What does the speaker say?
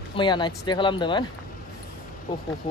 मैया night stay खालामदोंमोन।